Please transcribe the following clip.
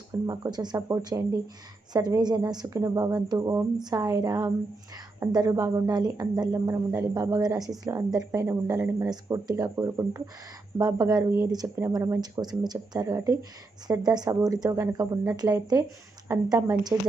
మాకు కొంచెం సపోర్ట్ చేయండి. సర్వే జన సుఖినో భవంతు. ఓం సాయిరామ్. అందరూ బాగుండాలి, అందరిలో మనం ఉండాలి. బాబాగారు ఆశీస్సులు అందరిపైన ఉండాలని మనస్ఫూర్తిగా కోరుకుంటూ, బాబాగారు ఏది చెప్పినా మన మంచి కోసమే చెప్తారు కాబట్టి శ్రద్ధ సబూరితో కనుక ఉన్నట్లయితే అంతా మంచి.